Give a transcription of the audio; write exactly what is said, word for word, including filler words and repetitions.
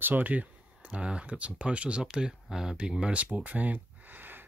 Side here, uh, got some posters up there. Uh, big motorsport fan.